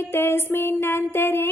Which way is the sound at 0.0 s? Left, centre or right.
Left.